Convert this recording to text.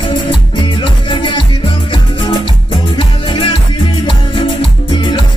Y los aquí tocando con alegría sin igual. Y los